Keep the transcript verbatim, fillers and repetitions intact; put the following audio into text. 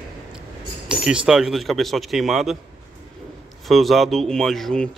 Aqui está a junta de cabeçote queimada. Foi usado uma junta.